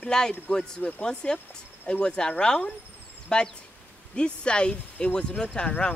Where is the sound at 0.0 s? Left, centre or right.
Centre.